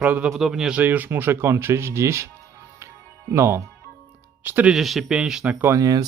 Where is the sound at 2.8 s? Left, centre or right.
Right.